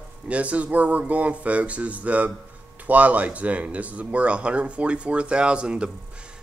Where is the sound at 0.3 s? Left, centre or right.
Centre.